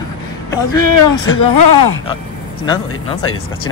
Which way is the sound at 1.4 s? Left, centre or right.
Left.